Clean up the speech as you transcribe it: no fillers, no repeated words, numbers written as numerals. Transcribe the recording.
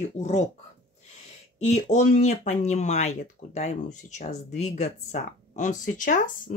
Урок. И он не понимает, куда ему сейчас двигаться. Он сейчас